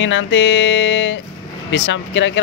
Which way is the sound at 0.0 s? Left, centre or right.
Left.